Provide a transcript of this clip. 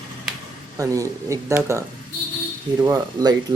आणि एकदा का हिरवा लाईट.